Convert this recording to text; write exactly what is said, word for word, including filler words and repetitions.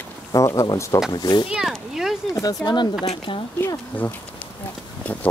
No, that, that one's stopping the grate. Yeah, yours is Oh, there's one under that car. Yeah. Is there? Yeah.